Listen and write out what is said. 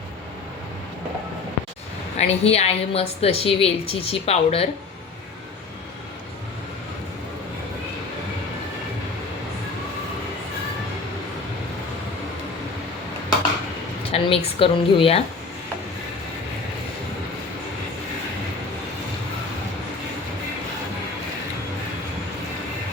आणि ही आहे मस्त अशी वेलचीची पावडर. छान मिक्स करून घेऊया.